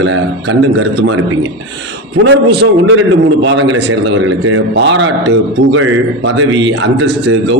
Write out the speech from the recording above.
கண்ணும் கருத்துமா இருப்பீங்க. புனர்பூசம் 1, 2, 3 பாதங்களை சேர்ந்தவர்களுக்கு பாராட்டு, புகழ், பதவி, அந்தஸ்து,